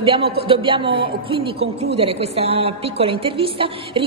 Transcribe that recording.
Dobbiamo quindi concludere questa piccola intervista.